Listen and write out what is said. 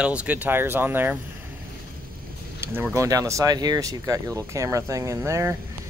Metals, good tires on there. And then we're going down the side here, so you've got your little camera thing in there.